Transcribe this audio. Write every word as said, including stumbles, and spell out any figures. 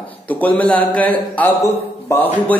तो कुल मिलाकर अब बाहुबली।